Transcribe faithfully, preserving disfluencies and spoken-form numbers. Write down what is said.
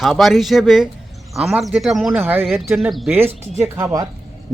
খাবার হিসেবে আমার যেটা মনে হয় এর জন্য বেস্ট যে খাবার।